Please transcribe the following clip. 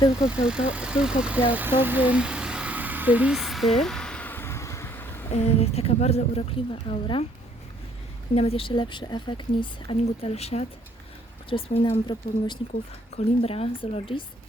Pyłkokwiatowy, pylisty. Taka bardzo urokliwa aura. I nawet jeszcze lepszy efekt niż Anigutel Shed, który wspominałam a propos miłośników Kolibra Zoologist.